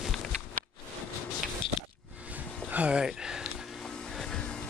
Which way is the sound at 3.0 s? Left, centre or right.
Centre.